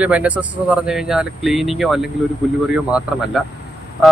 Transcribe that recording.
NSS എന്ന് പറഞ്ഞു കഴിഞ്ഞാൽ ക്ലീനിങ്ങോ അല്ലെങ്കിൽ ഒരു പുല്ലുപറിയോ മാത്രമല്ല.